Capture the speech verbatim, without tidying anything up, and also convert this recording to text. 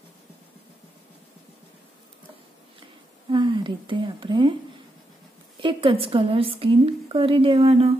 આ રીતે આપણે એક જ કલર સ્કીન કરી દેવાનો.